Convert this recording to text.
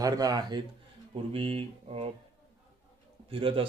सुधारणा आहेत. पूर्वी फिरत.